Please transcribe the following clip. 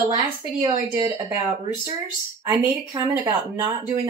The last video I did about roosters, I made a comment about not doing